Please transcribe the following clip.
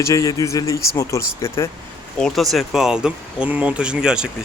C750X motosiklete orta sehpa aldım. Onun montajını gerçekleştirdim.